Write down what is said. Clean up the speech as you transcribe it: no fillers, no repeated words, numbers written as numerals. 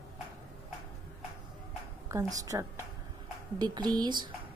Construct. Decrease.